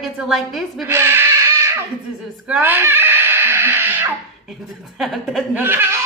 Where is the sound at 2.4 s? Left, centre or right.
Centre.